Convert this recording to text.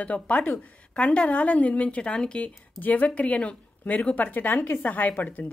తో పాటు కండరాలను నిర్మించడానికి, జీవక్రియను మెరుగుపరచడానికి సహాయపడుతుంది.